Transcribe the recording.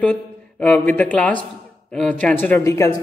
Tooth with the clasp, chances of decalcification.